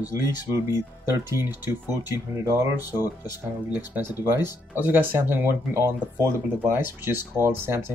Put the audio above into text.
Leaks will be $1,300 to $1,400, so just kind of really expensive device. Also got Samsung working on the foldable device, which is called Samsung.